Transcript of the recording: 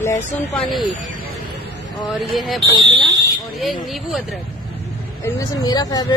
लहसुन पानी, और ये है पुदीना, और ये नींबू अदरक। इनमें से मेरा फेवरेट।